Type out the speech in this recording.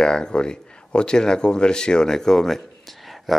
Angoli ottiene la conversione come la